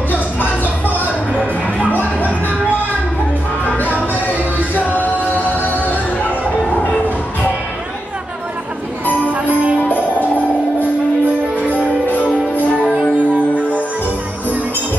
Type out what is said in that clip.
Just tons of fun! 101 Dalmatians!